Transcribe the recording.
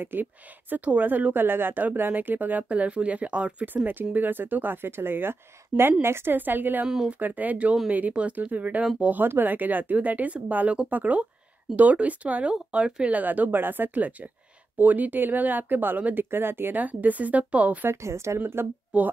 Clip, इससे थोड़ा सा लुक अलग आता है और बनाना क्लिप अगर आप कलरफुल या फिर आउटफिट से मैचिंग भी कर सकते हो, काफ़ी अच्छा लगेगा। Then next hair style के लिए हम मूव करते हैं जो मेरी पर्सनल फेवरेट है, मैं बहुत बना के जाती हूँ, that is बालों को पकड़ो, दो ट्विस्ट मारो और फिर लगा दो बड़ा सा clutcher. Pony tell में अगर आपके बालों में दिक्कत आती है ना, this is the perfect hair style. मतलब।